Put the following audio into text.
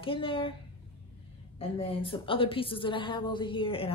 In there. And then some other pieces that I have over here, and